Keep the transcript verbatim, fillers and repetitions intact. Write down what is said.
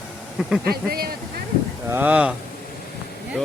કાલ જઈ આવ્યા તો સારું ને. હા.